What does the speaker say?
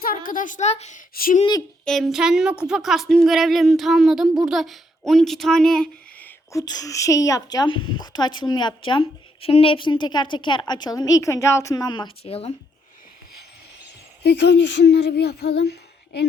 Arkadaşlar, şimdi kendime kupa kastım, görevlerimi tamamladım. Burada 12 tane kutu şeyi yapacağım. Kutu açılımı yapacağım. Şimdi hepsini teker teker açalım. İlk önce altından başlayalım. İlk önce şunları bir yapalım. En